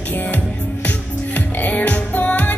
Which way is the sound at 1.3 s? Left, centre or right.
Left.